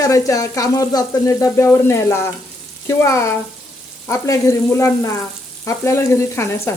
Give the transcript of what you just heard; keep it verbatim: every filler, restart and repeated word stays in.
करायच्या कामावर जाताना डब्यावर न्यायला किंवा आपल्या घरी मुलांना, आपल्याला घरी खाण्यासाठी.